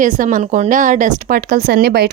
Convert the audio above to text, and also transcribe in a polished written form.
చేసామనుకోండి, ఆ dust particles అన్నీ బయట.